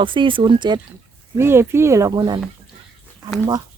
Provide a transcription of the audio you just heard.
407 VIP แล้วมื้อนั้น อันบ่